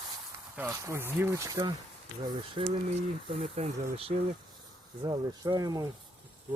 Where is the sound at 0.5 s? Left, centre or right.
Centre.